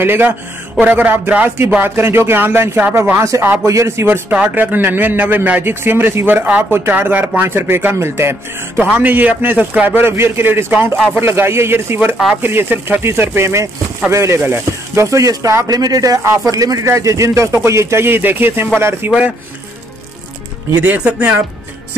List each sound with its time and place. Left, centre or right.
0.0 s a man's voice: right
19.0 s a man's voice: centre
20.8 s a man's voice: centre